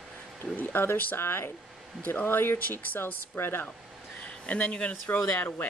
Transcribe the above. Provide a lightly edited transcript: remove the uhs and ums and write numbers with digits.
Do the other side and get all your cheek cells spread out. And then you're going to throw that away.